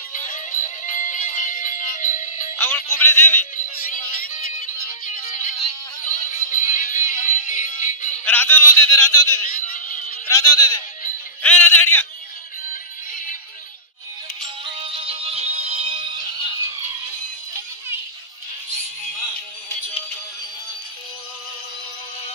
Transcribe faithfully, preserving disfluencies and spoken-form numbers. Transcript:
ଆଉ ଗୋଟେ ପୁଅ ପିଲା ଦେଇନି। ରାଜା ନ ଦେଇଦେ, ରାଜା ଦେଇଦେ, ରାଜା ଦେଇଦେ। ଏ ରାଜା, ଏଠିକା।